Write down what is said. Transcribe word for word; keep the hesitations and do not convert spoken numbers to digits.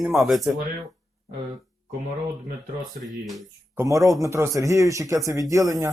Нема. Ви це Створив е, Комаров Дмитро Сергійович. Комаров Дмитро Сергійович, яке це відділення?